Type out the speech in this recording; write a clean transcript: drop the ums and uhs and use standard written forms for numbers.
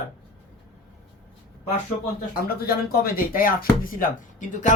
550। আমরা তো জানেন কমে দেই, তাই 800 দিছিলাম, কিন্তু।